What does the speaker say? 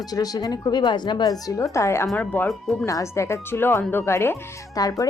ছিল, সেখানে খুবই বাজনা বাজছিল, তাই আমার বর খুব নাচ দেখাচ্ছিল অন্ধকারে। তারপরে।